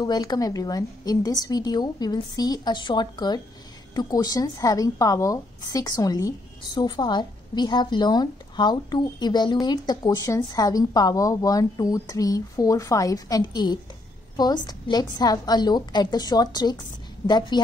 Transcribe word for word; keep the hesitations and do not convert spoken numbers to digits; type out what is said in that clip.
Welcome everyone. In this video we will see a shortcut to quotients having power six only. So far we have learned how to evaluate the quotients having power one, two, three, four, five and eight. First, let's have a look at the short tricks that we